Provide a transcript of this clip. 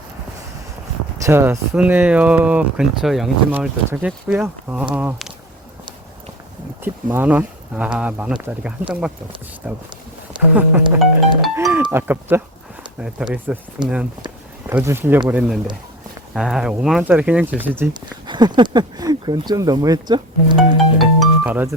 자, 수내역 근처 양지마을 도착했고요. 팁 10,000원. 아, 10,000원짜리가 한 장밖에 없으시다고. 아깝죠? 네, 더 있었으면 더 주시려고 그랬는데. 아, 5만원짜리 그냥 주시지. 그건 좀 너무했죠? 네, 바라지.